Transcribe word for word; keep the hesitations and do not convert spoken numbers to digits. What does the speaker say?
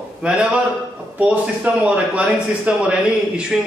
Whenever a P O S system or acquiring system or any issuing